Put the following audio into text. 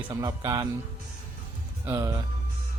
สำหรับการ